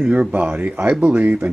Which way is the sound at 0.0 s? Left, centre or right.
Right.